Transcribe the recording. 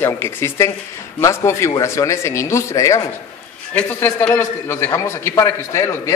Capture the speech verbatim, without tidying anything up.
Aunque existen más configuraciones en industria, digamos. Estos tres cables los, los dejamos aquí para que ustedes los vean.